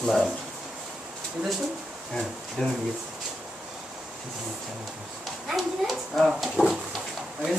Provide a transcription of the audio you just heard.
አንድ ናት። አዎ።